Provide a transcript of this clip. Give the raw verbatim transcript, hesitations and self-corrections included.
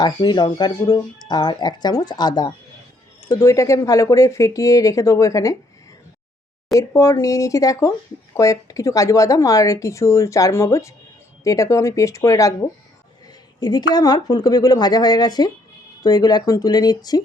কাশ্মীরি লঙ্কার গুঁড়ো আর এক চামচ আদা। তো দইটাকে আমি ভালো করে ফেটিয়ে রেখে দেবো এখানে। এরপর নিয়ে নিয়েছি দেখো কয়েক কিছু কাজু বাদাম আর কিছু চারমগজ, তো এটাকেও আমি পেস্ট করে রাখবো। এদিকে আমার ফুলকপিগুলো ভাজা হয়ে গেছে, তো এগুলো এখন তুলে নিচ্ছি।